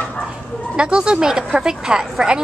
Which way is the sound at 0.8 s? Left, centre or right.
Centre.